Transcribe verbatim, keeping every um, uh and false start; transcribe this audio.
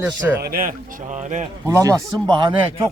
Şahane, şahane. Bulamazsın bahane. Çok.